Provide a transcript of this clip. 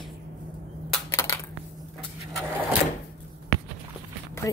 Put it.